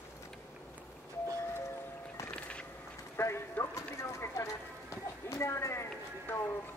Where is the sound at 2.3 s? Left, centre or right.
Centre.